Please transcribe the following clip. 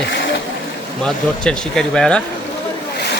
মাছ ধরছেন শিকারি ভাইয়ারা।